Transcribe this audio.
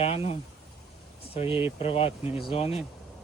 Своєї приватної зони.